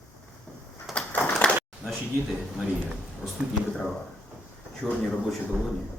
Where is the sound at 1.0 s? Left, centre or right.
Left.